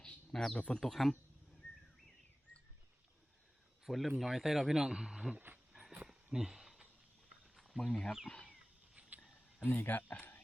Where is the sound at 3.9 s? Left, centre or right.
Centre.